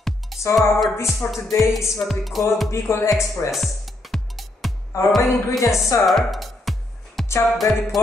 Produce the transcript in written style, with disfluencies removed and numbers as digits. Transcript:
So our dish for today is what we call Bicol Express. Our main ingredients are chopped belly.